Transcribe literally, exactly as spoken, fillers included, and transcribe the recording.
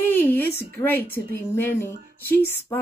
It's great to be many. She spun.